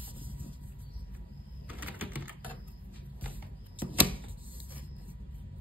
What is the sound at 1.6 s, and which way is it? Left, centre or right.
Typewriter, centre.